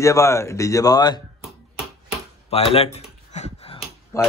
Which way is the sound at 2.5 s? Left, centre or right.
Centre.